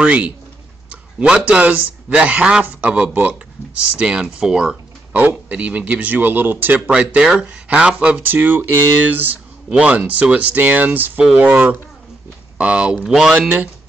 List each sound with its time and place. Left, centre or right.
0.0 s speech: centre
5.1 s speech: right
6.9 s speech: centre
8.2 s speech: right; by 13.4 s centre